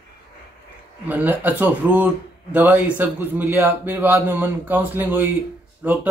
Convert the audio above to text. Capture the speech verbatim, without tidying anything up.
मैंने अच्छो फ्रूट, दवाई सब कुछ मिलिया। फिर बाद में मन काउंसलिंग हुई डॉक्टर।